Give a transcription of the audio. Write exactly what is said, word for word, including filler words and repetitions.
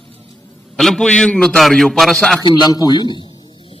Alam po yung notaryo, para sa akin lang po yun eh.